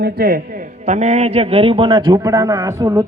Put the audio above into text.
નીચે તમે જે ગરીબોના ઝૂંપડાના આંસુ.